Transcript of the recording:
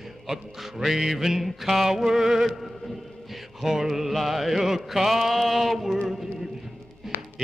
A craven coward, or lie a coward.